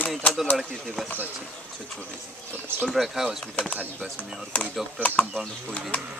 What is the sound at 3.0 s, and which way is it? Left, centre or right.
Speech, centre.